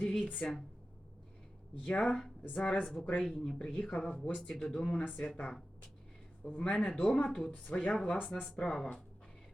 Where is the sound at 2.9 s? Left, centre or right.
Left.